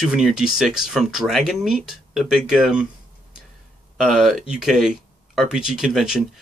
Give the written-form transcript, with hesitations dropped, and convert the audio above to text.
Souvenir D6 from Dragonmeet, the big UK RPG convention.